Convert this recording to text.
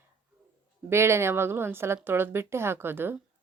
ಬೇಳೆನ ಯಾವಾಗಲೂ ಒಂದು ಸಲ ತೊಳೆದ್ಬಿಟ್ಟೆ ಹಾಕೋದು.